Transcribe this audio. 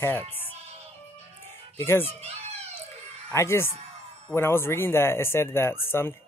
Pets. Because when I was reading that, it said that some